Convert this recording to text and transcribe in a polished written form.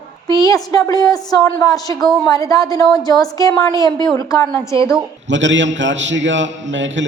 PSWS zone വാർഷികവും വനിതാ ദിനവും Jose K Mani MP ഉദ്ഘാടനം ചെയ്തു. നമുക്കറിയാം, കാർഷിക മേഖല.